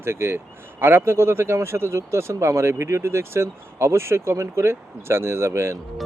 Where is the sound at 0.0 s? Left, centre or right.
Right.